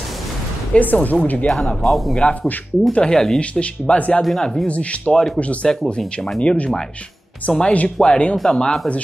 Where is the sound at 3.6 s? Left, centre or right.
Left; by 5.8 s centre.